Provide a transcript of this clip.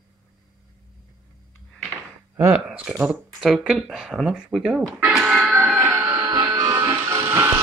Let's get another token and off we go.